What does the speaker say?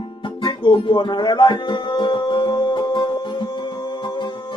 Ní gbogbo ọ̀nà rẹ láyé.